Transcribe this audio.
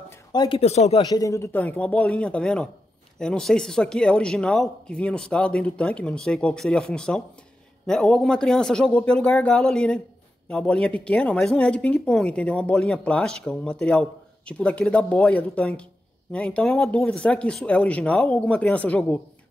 Olha aqui, pessoal, o que eu achei dentro do tanque. Uma bolinha, tá vendo? Eu não sei se isso aqui é original, que vinha nos carros dentro do tanque, mas não sei qual que seria a função, né? Ou alguma criança jogou pelo gargalo ali, né? É uma bolinha pequena, mas não é de ping-pong, entendeu? Uma bolinha plástica, um material tipo daquele da boia do tanque, né? Então é uma dúvida, será que isso é original ou alguma criança jogou?